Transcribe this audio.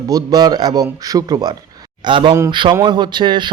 বুধবার এবং শুক্রবার, এবং সময় হচ্ছে।